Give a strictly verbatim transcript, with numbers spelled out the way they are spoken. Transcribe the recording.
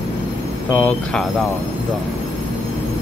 都卡到了，对吧？